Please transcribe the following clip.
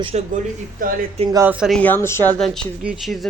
Sonuçta golü iptal ettin, Galatasaray'ın yanlış yerden çizgiyi çizdin.